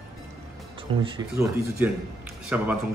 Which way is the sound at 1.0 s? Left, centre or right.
Centre.